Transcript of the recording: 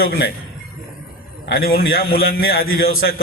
नाही. आणि म्हणून या मुलांनी आधी व्यवसाय.